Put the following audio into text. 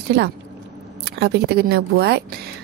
Lah. Apa yang kita kena buat?